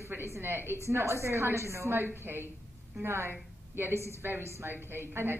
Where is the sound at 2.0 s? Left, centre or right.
Right.